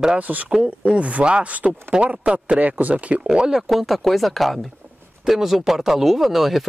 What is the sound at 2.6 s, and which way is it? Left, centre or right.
Speech, right.